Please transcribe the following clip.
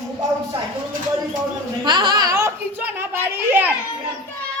હું પાઉં સાયકલ કરી પાઉં. હા, આવો, કીચો ના પાડી યાર.